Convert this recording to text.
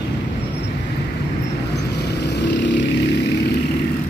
(no speech)